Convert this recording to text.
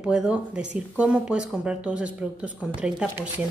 Puedo decir cómo puedes comprar todos esos productos con 30%